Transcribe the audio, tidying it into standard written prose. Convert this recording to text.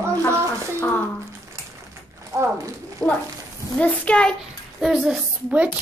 Unboxing. Look, this guy, there's a switch.